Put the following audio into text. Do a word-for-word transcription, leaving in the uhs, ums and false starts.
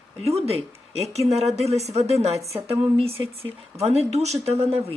Люди, які народились в одинадцятому місяці, вони дуже талановиті.